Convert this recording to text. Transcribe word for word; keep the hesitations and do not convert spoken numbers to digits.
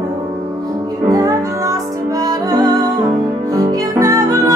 You never lost a battle. You never.